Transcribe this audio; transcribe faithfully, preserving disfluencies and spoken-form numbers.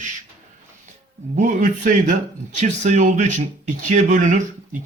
Bu üç sayı da çift sayı olduğu için ikiye bölünür.